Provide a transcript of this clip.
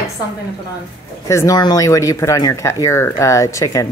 Something to put on. Because normally, what do you put on your chicken?